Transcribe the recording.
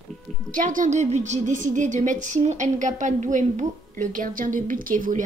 Gardien de but, j'ai décidé de mettre Simon Ngapandouetnbu, le gardien de but qui évolue